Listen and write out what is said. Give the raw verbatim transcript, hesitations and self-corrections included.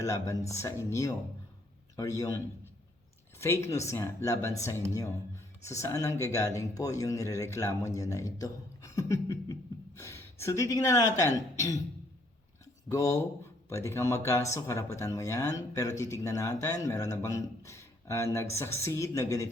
Laban sa inyo or yung fake news nga laban sa inyo. So saan ang gagaling po yung nirereklamo niyo na ito? So titingnan natin. Go, pwede kang magkaso, karapatan mo yan. Pero titignan natin, meron na bang uh, nag-succeed na ganito?